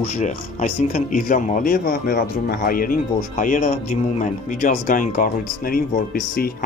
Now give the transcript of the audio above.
ուժեղ։ Այսինքն Իլհամ Ալիևը մեղադրում է հայերին, որ հայերը դիմում են միջազգային կառույցներին, որպեսզի